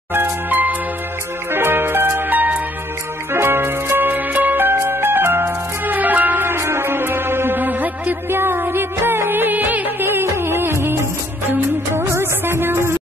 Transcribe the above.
बहुत प्यार करते हैं तुमको सनम।